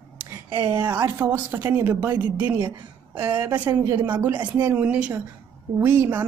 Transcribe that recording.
عارفه وصفه تانية بتبيض الدنيا، مثلا غير معجون الأسنان والنشا ومع.